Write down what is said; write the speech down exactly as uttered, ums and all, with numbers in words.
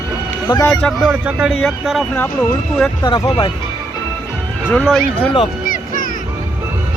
બધા ચકડોળ ચકડી એક તરફ ને આપણું હુડકું એક તરફ હો ભાઈ. ઝૂલો ઈ ઝૂલો.